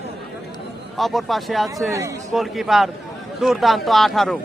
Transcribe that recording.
অপর পাশে আছে গোলকিপার দুর্দান্ত 18।